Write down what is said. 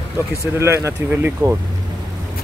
Lucky say the light not even leak out.